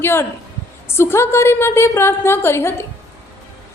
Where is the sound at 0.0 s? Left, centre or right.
Left.